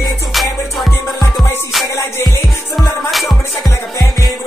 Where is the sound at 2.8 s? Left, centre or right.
Centre.